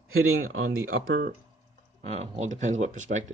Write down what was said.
Hitting on the upper, well, it depends what perspective.